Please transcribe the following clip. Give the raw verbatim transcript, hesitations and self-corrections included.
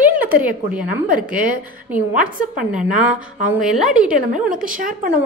ஸ்க்ரீனில் தெரியக்கூடிய நம்பருக்கு நீ வாட்ஸ்அப் பண்ணனா அவங்க எல்லா டீட்டெயிலுமே உனக்கு ஷேர் பண்ணுவாங்க.